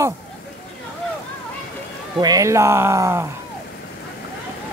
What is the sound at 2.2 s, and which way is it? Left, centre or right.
Speech, centre.